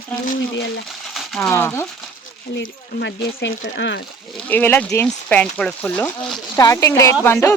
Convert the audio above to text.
ಇದೆಯಲ್ಲ. ಅಲ್ಲಿ ಮಧ್ಯೆ ಸೆಂಟರ್. ಇವೆಲ್ಲ ಜೀನ್ಸ್ ಪ್ಯಾಂಟ್ಗಳು full. Starting rate ಬಂದು.